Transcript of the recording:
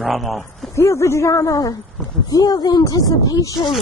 Drama. Feel the drama. Feel the anticipation.